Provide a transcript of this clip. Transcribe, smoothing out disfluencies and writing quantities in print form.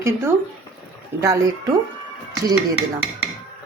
কিন্তু ডালে একটু চিনি দিয়ে দিলাম।